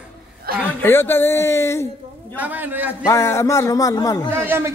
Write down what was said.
Y yo te di. Vaya, Marlon, Marlon, Marlon.